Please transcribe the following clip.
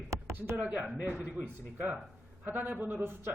친절하게 안내해드리고 있으니까 하단의 번호로 숫자